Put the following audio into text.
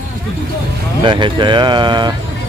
Đây thì sẽ.